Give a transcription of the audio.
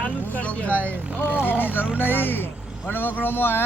હું કહું સાહેબ, એની જરૂર નહીં. વડવકડોમાં.